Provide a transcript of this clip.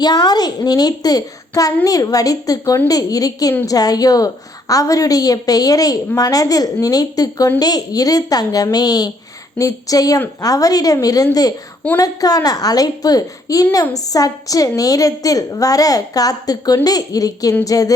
யாரை நினைத்து கண்ணீர் வடித்து கொண்டு இருக்கின்றாயோ அவருடைய பெயரை மனதில் நினைத்து கொண்டே இரு தங்கமே. நிச்சயம் அவரிடமிருந்து உனக்கான அழைப்பு இன்னும் சற்று நேரத்தில் வர காத்து கொண்டு இருக்கின்றது.